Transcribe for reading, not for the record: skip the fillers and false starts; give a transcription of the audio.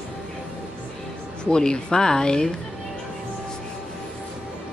45.